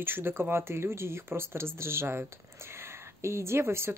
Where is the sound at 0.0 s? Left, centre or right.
Right.